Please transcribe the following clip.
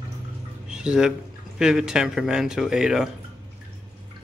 She's a bit of a temperamental eater.